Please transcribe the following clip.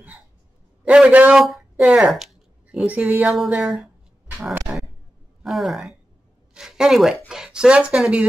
There we go. There. Can you see the yellow there? All right. All right. Anyway, so that's going to be